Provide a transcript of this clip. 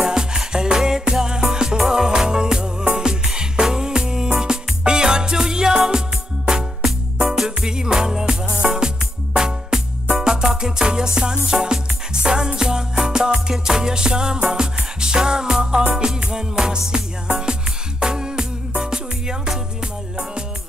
Later, oh, oh, you're too young to be my lover. I'm talking to you, Sandra, Sandra, talking to you, Sharma, Sharma, or even Marcia. Too young to be my lover.